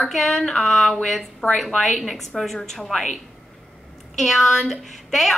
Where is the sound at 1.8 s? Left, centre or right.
Centre.